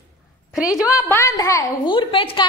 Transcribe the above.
फ्रिजवा बंद है, हुर पेच का।